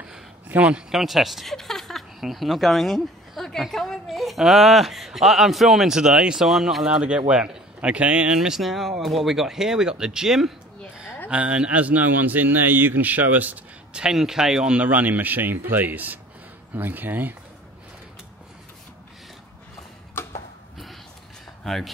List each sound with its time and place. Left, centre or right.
0.5 s speech: centre
0.9 s speech: centre
8.4 s speech: centre
11.2 s a man's voice: centre
14.0 s speech: centre
14.9 s a man's voice: right
21.6 s speech: centre